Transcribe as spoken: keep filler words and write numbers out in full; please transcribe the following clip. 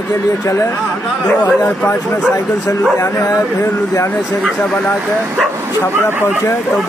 के लिए चले। दो हज़ार पाँच में साइकिल से लुधियाने आए, फिर लुधियाने से रिक्शा बना के छपरा पहुँचे तो।